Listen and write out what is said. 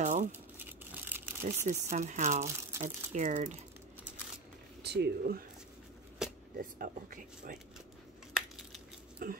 This is somehow adhered to this. Oh, okay, wait.